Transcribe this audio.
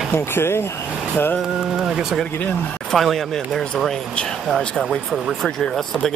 Okay, I guess I gotta get in. Finally, I'm in. There's the range. Now I just gotta wait for the refrigerator. That's the biggest.